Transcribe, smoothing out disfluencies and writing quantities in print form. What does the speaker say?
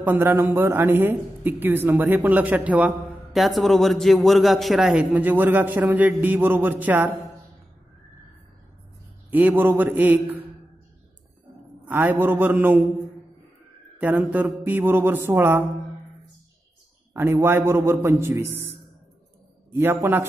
15 number आणि हे 21 number, हे पण लक्षात ठेवा. त्याचबरोबर जे वर्ग अक्षर आहेत, म्हणजे वर्ग अक्षर म्हणजे डी बरोबर 4, ए बरोबर 1, आय बरोबर 9, त्यानंतर पी बरोबर 16 आणि वाय बरोबर 25. या पण.